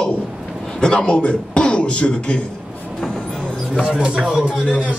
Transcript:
And I'm on that bullshit again. This motherfucker.